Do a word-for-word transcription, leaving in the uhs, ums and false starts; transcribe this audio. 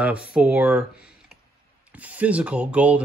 uh, for physical gold.